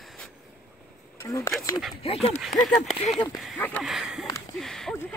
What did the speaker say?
I'm gonna get you. Here I come. Here I come. Here I come. Here I come. I'm gonna get you. Oh, you